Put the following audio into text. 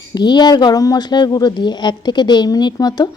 ঘি আর গরম মশলার গুঁড়ো দিয়ে 1 থেকে 1.5 মিনিট মতো।